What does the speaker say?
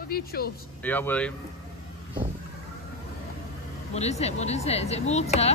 What have you chose? Yeah, William. What is it? What is it? Is it water?